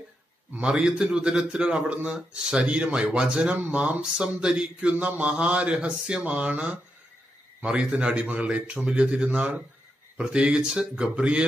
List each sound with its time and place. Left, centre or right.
0.6 s speech: centre
3.5 s speech: right